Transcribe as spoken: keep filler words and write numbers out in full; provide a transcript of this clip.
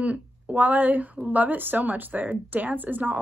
While I love it so much there, dance is not